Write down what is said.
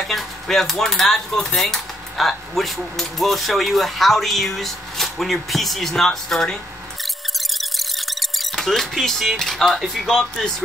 We have one magical thing, which will show you how to use when your PC is not starting. So this PC, if you go up to the screen,